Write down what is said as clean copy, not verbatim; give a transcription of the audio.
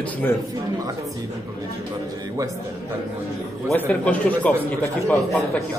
Film akcji, bym powiedział bardziej western, tak? Western kościuszkowski, taki pan taki.